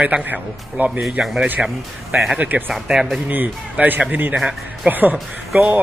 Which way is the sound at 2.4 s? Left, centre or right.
Right.